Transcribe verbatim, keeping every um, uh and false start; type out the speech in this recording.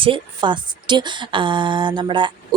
First നമ്മുടെ.